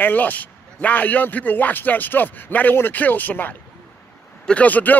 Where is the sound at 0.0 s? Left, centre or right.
Left.